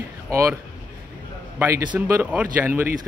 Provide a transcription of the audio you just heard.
और बाई दिसंबर और जनवरी इसका।